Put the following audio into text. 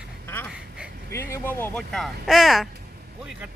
ฮะ ปีนี้บ่บอกบ่จ้า เออ โอ้ย กะ